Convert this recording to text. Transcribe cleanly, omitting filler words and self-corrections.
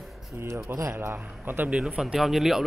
Thì có thể là quan tâm đến phần tiêu hao nhiên liệu.